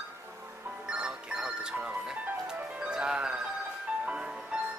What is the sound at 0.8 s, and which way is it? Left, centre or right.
Music, centre.